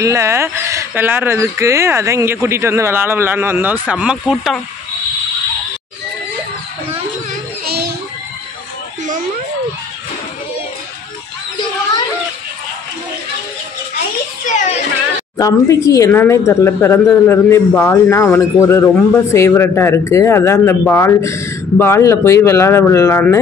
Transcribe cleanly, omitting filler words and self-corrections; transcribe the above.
இல்லை விளாட்றதுக்கு, அதான் இங்கே கூட்டிகிட்டு வந்து விளாடலான்னு வந்தோம். செம்ம கூட்டம். தம்பிக்கு என்னன்னே தெரில, பிறந்ததுலேருந்தே பால்னால் அவனுக்கு ஒரு ரொம்ப ஃபேவரட்டாக இருக்குது. அதான் அந்த பாலில் போய் விளாட விடலான்னு.